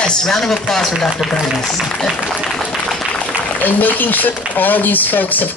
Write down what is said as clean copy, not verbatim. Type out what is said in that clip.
Yes, round of applause for Dr. Burgess. In making sure all these folks have